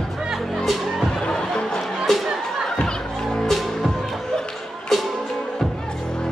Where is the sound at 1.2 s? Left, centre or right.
Centre.